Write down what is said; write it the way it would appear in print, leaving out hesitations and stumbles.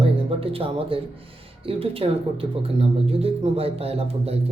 এই নাম্বারটি হচ্ছে আমাদের ইউটিউব চ্যানেল কর্তৃপক্ষের নাম্বার। যদি কোনো ভাই পায়েল আপুর দায়িত্ব।